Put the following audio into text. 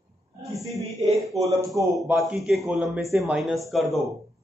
किसी भी एक कॉलम को बाकी के कॉलम में से माइनस कर दो।